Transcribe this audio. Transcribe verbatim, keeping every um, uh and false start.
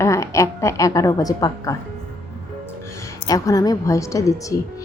একটা এগারো বাজে পাক্কা। এখন আমি ভয়েসটা দিচ্ছি।